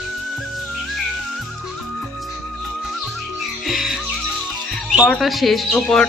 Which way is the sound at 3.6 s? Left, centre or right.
Centre.